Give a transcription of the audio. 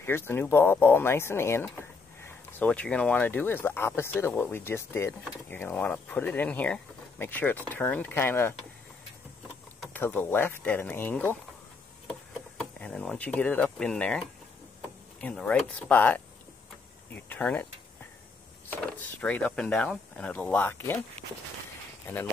Here's the new bulb, all nice and in. So what you're going to want to do is the opposite of what we just did. You're going to want to put it in here. Make sure it's turned kind of to the left at an angle. And then once you get it up in there, in the right spot, you turn it so it's straight up and down, and it'll lock in. And then